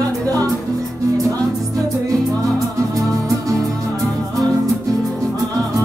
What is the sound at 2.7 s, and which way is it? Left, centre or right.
Music, right.